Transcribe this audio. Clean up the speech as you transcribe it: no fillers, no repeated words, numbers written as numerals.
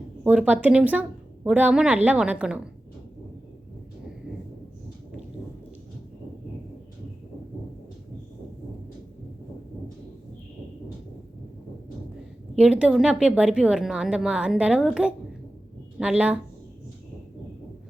ஒரு 10 நிமிஷம் விடாமல் நல்லா வணக்கணும். எடுத்த உடனே அப்படியே பருப்பி வரணும். அந்த அளவுக்கு நல்லா.